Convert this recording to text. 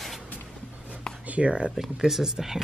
Here, I think this is the